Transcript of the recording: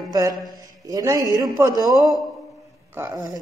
என இருப்பதோ.